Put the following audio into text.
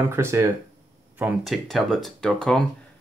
I'm Chris here from techtablets.com.